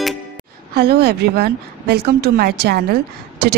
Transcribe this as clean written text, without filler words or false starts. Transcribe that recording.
Hello everyone, welcome to my channel. Today